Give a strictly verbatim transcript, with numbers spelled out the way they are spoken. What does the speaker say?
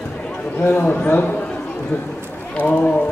Nog heel erg. Oh.